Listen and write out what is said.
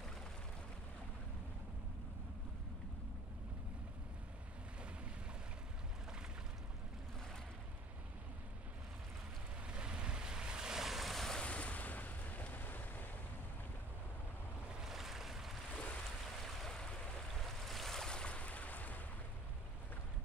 (no speech)